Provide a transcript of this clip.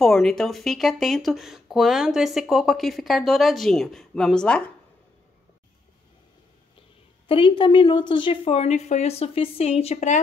Forno, então fique atento quando esse coco aqui ficar douradinho. Vamos lá? 30 minutos de forno foi o suficiente para